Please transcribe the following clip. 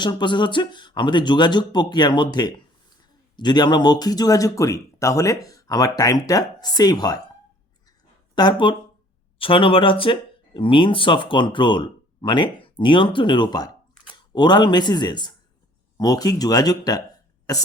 Process হচ্ছে আমাদের যোগাযোগ প্রক্রিয়ার মধ্যে যদি আমরা মৌখিক যোগাযোগ করি, তাহলে আমার টাইমটা সেভ হয়। তারপর 6 নম্বরটা হচ্ছে means of control, মানে নিয়ন্ত্রণের উপায়। ওরাল মেসেজেস, মৌখিক যোগাযোগটা।